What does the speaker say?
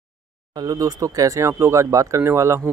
Hello दोस्तों, कैसे हैं आप लोग। आज बात करने वाला हूं।